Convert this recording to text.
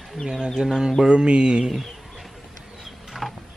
Lagyan natin ng vermi.